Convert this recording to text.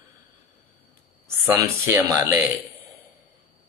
സംശയമല്ലേ?